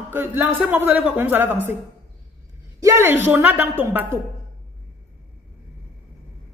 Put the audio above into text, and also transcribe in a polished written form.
Lancez-moi, vous allez voir comment vous allez avancer. Il y a les Jonas dans ton bateau.